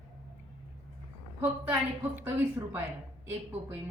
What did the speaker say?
फक्त आणि फक्त 20 रुपयाला एक पपई.